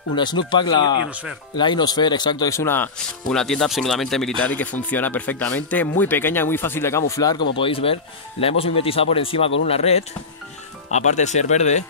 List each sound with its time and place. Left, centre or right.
0.1 s speech: centre